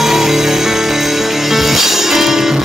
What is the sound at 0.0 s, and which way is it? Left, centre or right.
Music, centre.